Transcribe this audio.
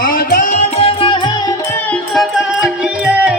आजाद रहे सदा किए।